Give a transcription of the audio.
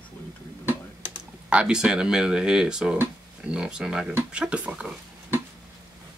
43, but all right. I be saying a minute ahead, so you know what I'm saying? I can shut the fuck up.